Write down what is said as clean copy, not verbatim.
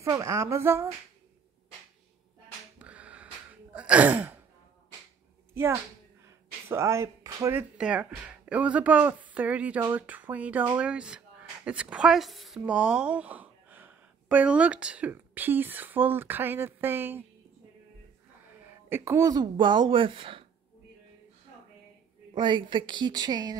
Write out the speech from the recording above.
From Amazon. Yeah, so I put it there. It was about $30, $20. It's quite small, but it looked peaceful kind of thing. It goes well with like the keychain.